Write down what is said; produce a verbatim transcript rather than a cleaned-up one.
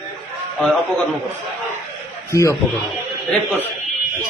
অপকর্ম করছে। কি অপকর্ম? রেপ করছে।